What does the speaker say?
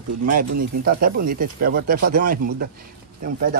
Tudo mais bonitinho. Tá até bonito esse pé. Vou até fazer umas mudas. Tem um pé da